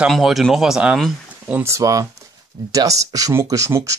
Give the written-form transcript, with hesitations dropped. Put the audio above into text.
Kam heute noch was an, und zwar das schmucke Schmuckstück.